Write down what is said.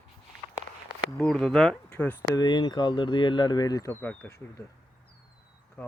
Burada da köstebeğin kaldırdığı yerler belli toprakta şurada.